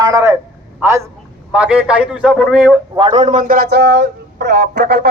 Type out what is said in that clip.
राहणार आहेत. आज मागे काही दिवसापूर्वी वाढवण बंदराचा प्रकल्प.